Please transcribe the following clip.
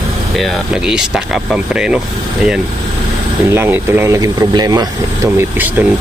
Kaya nag-i-stack up ang preno. Ayan. Yun lang, ito lang naging problema. Ito may piston.